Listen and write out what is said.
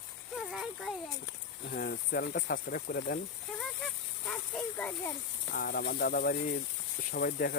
হ্যাঁ, চ্যানেলটা সাবস্ক্রাইব করে দেন। আর আমার দাদা বাড়ি সবাই দেখা।